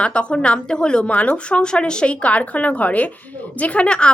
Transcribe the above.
তখন নামতে হলো মানব সংসারের সেই কারখানা ঘরে, যেখানে।